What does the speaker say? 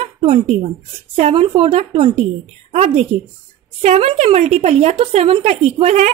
21, 7 4 28। अब देखिए 7 के मल्टीपल या तो 7 का इक्वल है।